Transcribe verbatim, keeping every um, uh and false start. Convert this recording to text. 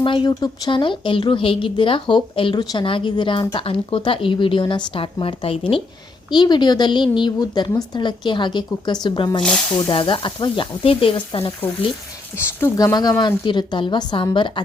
My YouTube channel. ಎಲ್ಲರೂ ಹೇಗಿದ್ದೀರಾ? Hope ಎಲ್ಲರೂ ಚೆನ್ನಾಗಿದ್ದೀರಾ ಅಂತ ಅನ್ಕೋತಾ ಈ ವಿಡಿಯೋನ ಸ್ಟಾರ್ಟ್ ಮಾಡ್ತಾ ಇದ್ದೀನಿ. ಈ ವಿಡಿಯೋದಲ್ಲಿ ನೀವು ಧರ್ಮಸ್ಥಳಕ್ಕೆ ಹಾಗೆ ಕುಕ್ಕೆ ಸುಬ್ರಹ್ಮಣ್ಯಕ್ಕೆ ಹೋದಾಗ ಅಥವಾ ಯಾವುದೇ ದೇವಸ್ಥಾನಕ್ಕೆ ಹೋಗಲಿ, ಎಷ್ಟು ಘಮ ಘಮ ಅಂತಿರುತ್ತಲ್ವ ಸಾಂಬಾರು.